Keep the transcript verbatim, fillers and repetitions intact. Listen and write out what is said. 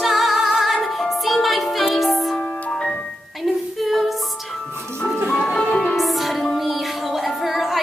See my face. I'm enthused. Suddenly, however, I